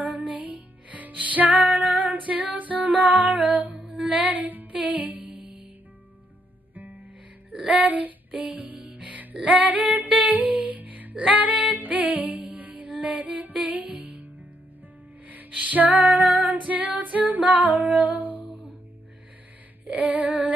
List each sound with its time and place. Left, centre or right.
0.0 s music: right
4.7 s music: right
6.7 s music: right
7.7 s a sound: right
8.3 s music: right
15.5 s female singing: right
19.9 s female singing: right